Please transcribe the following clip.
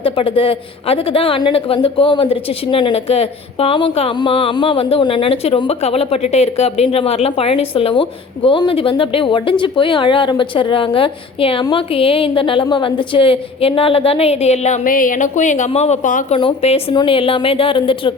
வருத்தப்படுது, அதுக்கு தான் அண்ணனுக்கு வந்து கோவம் வந்துருச்சு, சின்ன அண்ணனுக்கு. பாவம்க்கா அம்மா, அம்மா வந்து உன்னை நினச்சி ரொம்ப கவலைப்பட்டுட்டே இருக்கு அப்படின்ற மாதிரிலாம் பழனி சொல்லவும் கோமதி வந்து அப்படியே உடஞ்சி போய் அழ ஆரம்பிச்சிடுறாங்க. என் அம்மாவுக்கு ஏன் இந்த நிலமை வந்துச்சு, என்னால் தானே இது எல்லாமே, எனக்கும் எங்கள் அம்மாவை பார்க்கணும் பேசணும்னு எல்லாமே தான் இருந்துட்டுருக்கு.